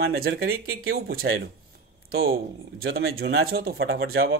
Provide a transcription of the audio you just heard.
નજર કરીએ કે કેવું પૂછાયેલું. તો જો તમે જૂના છો તો ફટાફટ જવાબ.